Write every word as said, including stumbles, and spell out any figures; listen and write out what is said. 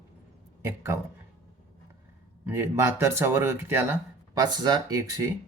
एक्कावन्न. म्हणजे बहात्तरचा वर्ग किती आला? पाच हजार एकशे.